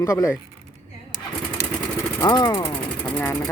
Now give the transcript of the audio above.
เข้าไปเลย อ๋อทำงานนะครับ